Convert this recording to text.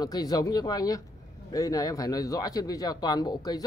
Cây giống nhé các bác nhé. Đây là em phải nói rõ trên video, toàn bộ cây.